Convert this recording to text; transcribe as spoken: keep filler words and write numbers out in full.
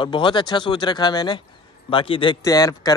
और बहुत अच्छा सोच रखा है मैंने, बाकी देखते हैं कर।